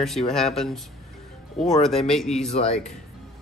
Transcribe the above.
See what happens. Or they make these like